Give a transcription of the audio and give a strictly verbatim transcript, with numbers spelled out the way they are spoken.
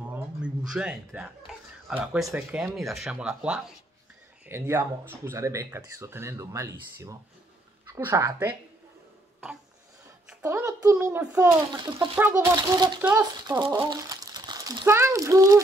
Mi concentra. Allora, questa è Cammy, lasciamola qua. E andiamo, scusa Rebecca, ti sto tenendo malissimo. Scusate. Stai un attimino ferma, che papà deve aprire questo. Zangu!